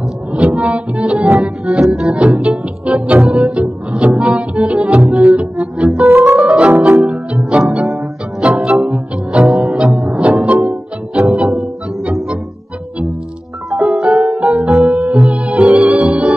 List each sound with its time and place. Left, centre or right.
0.3 s music: right
2.1 s music: centre
3.9 s double bass: centre
5.0 s music: centre
6.0 s music: right
6.4 s music: centre
8.4 s music: centre
9.8 s music: centre
10.1 s music: centre
13.7 s music: centre
14.0 s music: centre
15.0 s music: right